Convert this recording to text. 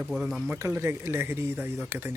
പോലെ നമുക്കുള്ള ലഹരി ഇതൊക്കെ തന്നെ.